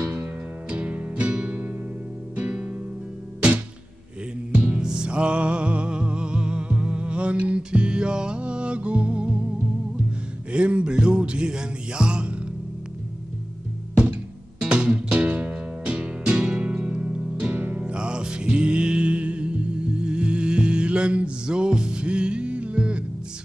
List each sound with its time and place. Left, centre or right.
0.7 s music: right
4.6 s music: centre
10.5 s music: centre
14.6 s music: centre
17.9 s music: centre